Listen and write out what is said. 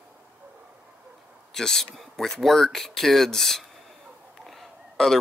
Just with work, kids, other